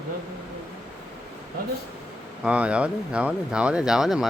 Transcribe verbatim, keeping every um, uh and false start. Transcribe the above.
હા, જવા દે, જવા દે, જવા દે, જવા દે.